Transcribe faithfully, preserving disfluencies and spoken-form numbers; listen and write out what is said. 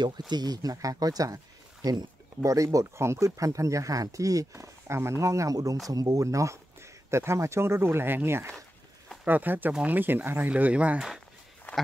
ยวขจีนะคะ ก็จะเห็นบริบทของพืชพันธุ์ธัญญาหารที่ มันงอกงามอุดมสมบูรณ์เนาะแต่ถ้ามาช่วงฤดูแล้งเนี่ย เราแทบจะมองไม่เห็นอะไรเลยว่า